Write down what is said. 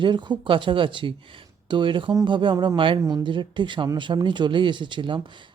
খুব কাছাকাছি। তো এরকমভাবে আমরা মায়ের মন্দিরের ঠিক সামনাসামনি চলেই এসেছিলাম।